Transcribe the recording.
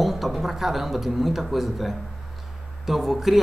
Tá bom pra caramba, tem muita coisa até. Então eu vou criar.